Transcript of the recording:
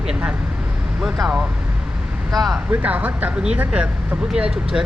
เปลี่ยนทัน มือเก่า ก็ มือเก่าเขาจับตรงนี้ถ้าเกิดสมมติมีอะไรฉุกเฉิน